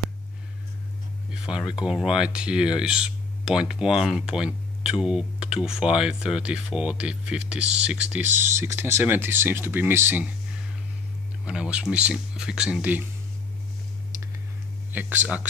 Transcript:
If I recall right, here is 0.1, 0.2, 25, 30, 40, 50, 60, 60 and 70 seems to be missing when I was fixing the x-axis.